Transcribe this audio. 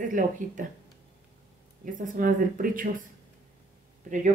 Es la hojita. Estas son las del Prichos. Pero yo